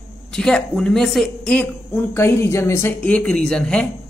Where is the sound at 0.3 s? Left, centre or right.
Centre.